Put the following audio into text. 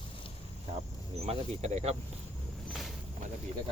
ครับนี่มาสักปีก็ได้ครับ มาสักปีได้ครับ